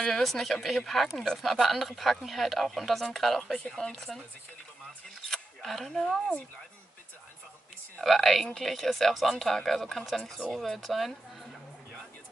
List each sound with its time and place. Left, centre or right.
0.0 s speech: centre
5.3 s single-lens reflex camera: centre
8.0 s speech: centre